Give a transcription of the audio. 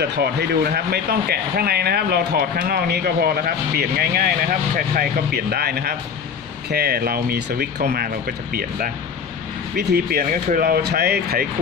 จะถอดให้ดูนะครับ ไม่ต้องแกะข้างในนะครับ เราถอดข้างนอกนี้ก็พอแล้วครับ เปลี่ยนง่าย ๆนะครับ ใครๆก็เปลี่ยนได้นะครับ แค่เรามีสวิตช์เข้ามาเราก็จะเปลี่ยนได้ วิธีเปลี่ยนก็คือเราใช้ไขควง